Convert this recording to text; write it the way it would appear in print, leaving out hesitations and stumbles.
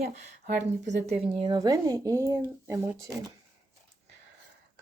Гарні позитивні новини і емоції.